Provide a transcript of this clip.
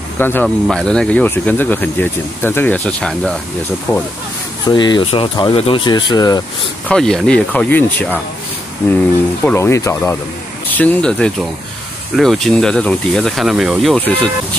刚才买的那个釉水跟这个很接近，但这个也是残的，也是破的。所以有时候淘一个东西是靠眼力、靠运气啊，不容易找到的。新的这种6斤的这种碟子，看到没有？釉水是。